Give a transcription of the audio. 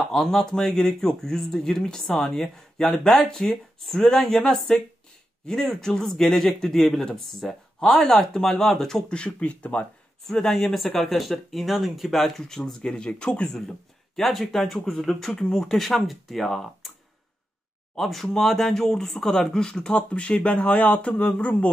Anlatmaya gerek yok. %22 saniye. Yani belki süreden yemezsek yine 3 yıldız gelecekti diyebilirim size. Hala ihtimal var da çok düşük bir ihtimal. Süreden yemesek arkadaşlar inanın ki belki 3 yıldız gelecek. Çok üzüldüm. Gerçekten çok üzüldüm. Çünkü muhteşem gitti ya. Abi şu madenci ordusu kadar güçlü tatlı bir şey ben hayatım ömrüm boyunca.